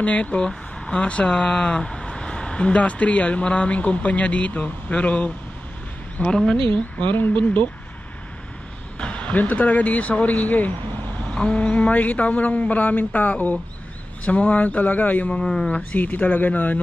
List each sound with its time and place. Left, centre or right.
0.0 s speech: left
0.4 s a sound: centre
1.0 s speech: left
7.0 s speech: left
8.9 s speech: left
11.2 s speech: left
11.9 s speech: left
12.8 s speech: left
14.2 s speech: left
15.2 s speech: left
16.0 s speech: left